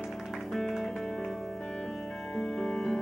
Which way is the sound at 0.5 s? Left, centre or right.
Centre.